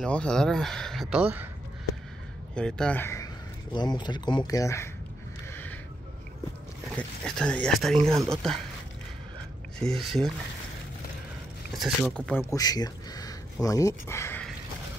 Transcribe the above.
Le vamos a dar a todas. Y ahorita les voy a mostrar cómo queda. Esta ya está bien grandota. Sí. Esta sí va a ocupar un cuchillo. Como ahí.